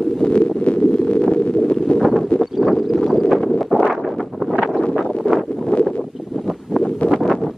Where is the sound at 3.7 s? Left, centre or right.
Centre.